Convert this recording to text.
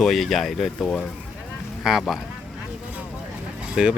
ตัวใหญ่ๆด้วยตัว5 บาท ซื้อไป